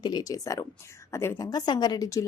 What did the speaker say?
తెలియజేశారు. అదేవిధంగా సంగారెడ్డి జిల్లా.